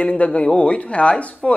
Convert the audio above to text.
Ele ainda ganhou R$ 8, foi.